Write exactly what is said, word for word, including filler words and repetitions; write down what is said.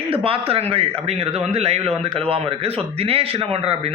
ஐந்து பாத்திரங்கள் அப்படிங்கிறது வந்து லைவ்ல வந்து கழுவாமல் இருக்குது. ஸோ தினேஷ் என்ன பண்ணுறாரு அப்படின்னா.